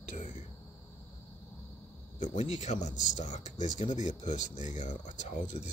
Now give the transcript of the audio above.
Do. But when you come unstuck, there's going to be a person there going, I told you this.